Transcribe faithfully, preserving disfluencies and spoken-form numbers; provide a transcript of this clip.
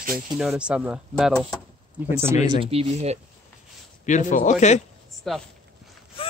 If you notice on the metal, you can see where That's amazing. each B B hit. Beautiful. Okay. Stuff.